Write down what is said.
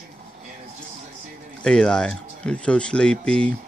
Eli, you're so sleepy.